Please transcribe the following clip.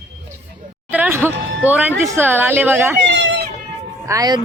मित्रांनो, पोरांची सहल आले बघा अयोध्या.